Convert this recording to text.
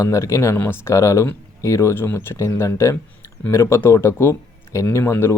అందరికీ నా నమస్కారాలు. ఈరోజు ముచ్చట ఏంటంటే మిరప తోటకు ఎన్ని మందులు.